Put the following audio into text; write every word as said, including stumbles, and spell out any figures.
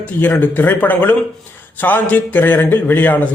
இரண்டு திரைப்படங்களும் சாந்தி திரையரங்கில் வெளியானது.